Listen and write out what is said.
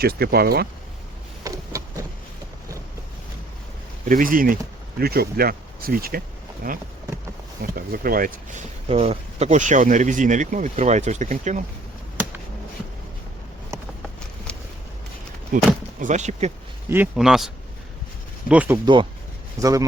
Чистки палива. Ревізійний лючок для свічки. Так. Ось так, закривається. Також ще одне ревізійне вікно відкривається ось таким чином. Тут защіпки. І у нас доступ до заливного.